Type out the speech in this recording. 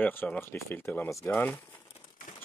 עכשיו נחליף פילטר למזגן.